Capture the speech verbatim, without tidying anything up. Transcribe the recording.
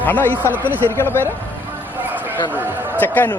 അണ്ണാ, ഈ സ്ഥലത്തിന് ശരിക്കുള്ള പേര് ചെക്കാനൂർ.